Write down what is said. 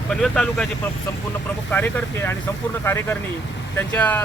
पनवेल तालुक्याचे संपूर्ण प्रमुख कार्यकर्ते आणि संपूर्ण कार्यकारिणी त्यांच्या.